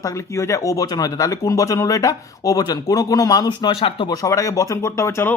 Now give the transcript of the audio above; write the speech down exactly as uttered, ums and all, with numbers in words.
থাকলে কি হয়ে যায়? ও বচন হয়ে যায়। তাহলে কোন বচন হলো এটা? ও বচন। কোনো কোনো মানুষ নয় স্বার্থপর, সবার আগে বচন করতে হবে। চলো।